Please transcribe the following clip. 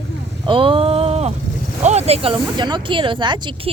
Tes kom lawv muab cov no khi lawv xav tsis khi.